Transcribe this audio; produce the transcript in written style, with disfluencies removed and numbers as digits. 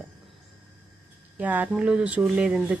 ఈ arm loose చూడలేదు ఎందుకు.